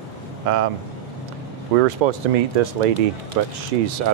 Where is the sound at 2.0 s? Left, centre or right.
Right.